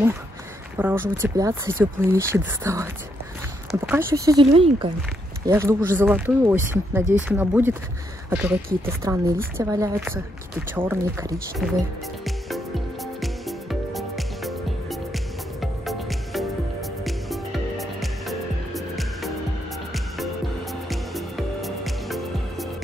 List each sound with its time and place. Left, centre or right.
0.7 s speech: centre
11.6 s speech: centre
12.3 s music: centre
20.9 s music: centre